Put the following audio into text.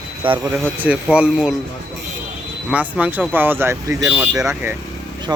তারপরে হচ্ছে ফলমূল, মাছ মাংস পাওয়া যায়, ফ্রিজের মধ্যে রাখে সব।